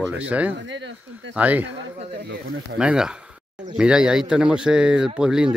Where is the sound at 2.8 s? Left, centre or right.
Centre.